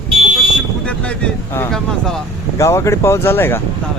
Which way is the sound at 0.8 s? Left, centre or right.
Centre.